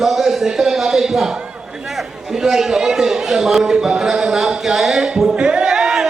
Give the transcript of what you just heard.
ఎక్కడ కాక ఇట్లా ఇట్లా ఇట్లా. ఓకే, ఒకసారి మనకి बकरा का नाम क्या है? పొట్టేలు.